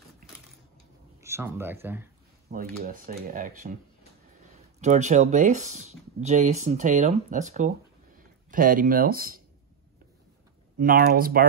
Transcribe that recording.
Something back there. A little USA action. George Hill base. Jayson Tatum. That's cool. Patty Mills. Gnarls.